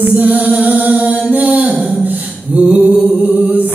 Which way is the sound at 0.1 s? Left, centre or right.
Right.